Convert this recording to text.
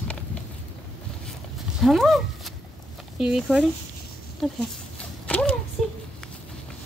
Come on. Are you recording? Okay. Come on, Maxie.